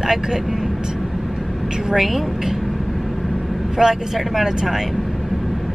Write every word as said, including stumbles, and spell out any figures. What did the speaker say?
I couldn't drink for like a certain amount of time.